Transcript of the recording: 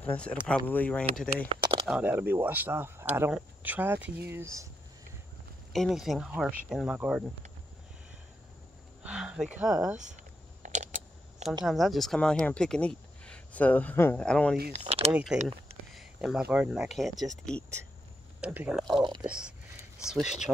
It'll probably rain today. Oh, that'll be washed off. I don't try to use anything harsh in my garden because sometimes I just come out here and pick and eat. So I don't want to use anything in my garden I can't just eat. I'm picking all this Swiss chard.